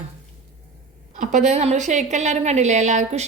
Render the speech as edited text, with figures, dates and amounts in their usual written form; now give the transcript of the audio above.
അപ്പോൾ അത് നമ്മൾ ഷേക്ക് എല്ലാവരും കണ്ടില്ലേ, എല്ലാവർക്കും.